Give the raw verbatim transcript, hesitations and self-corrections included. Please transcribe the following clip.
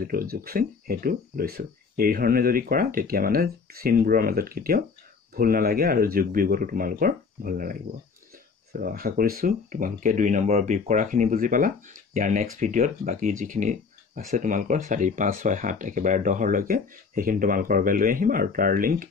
যিটো যোগ চিন সেইটো লৈছোঁ। এই ধৰণে যদি কৰা, তেতিয়া মানে চিনবোৰৰ মাজত কেতিয়াও ভুল নালাগে আৰু যোগ বিয়োগতো তোমালোকৰ ভুল নালাগিব। চ' আশা কৰিছোঁ তোমালোকে দুই নম্বৰৰ বিয়োগ কৰাখিনি বুজি পালা। ইয়াৰ নেক্সট ভিডিঅ'ত বাকী যিখিনি আছে তোমালোকৰ চাৰি, পাঁচ, ছয়, সাত, একেবাৰে দহলৈকে, সেইখিনি তোমালোকৰ বাবে লৈ আহিম আৰু তাৰ লিংক।